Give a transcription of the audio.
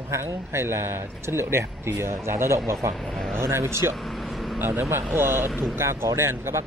Hãng hay là chất liệu đẹp thì giá dao động vào khoảng hơn 20 triệu. Nếu mà thùng ca có đèn các bác.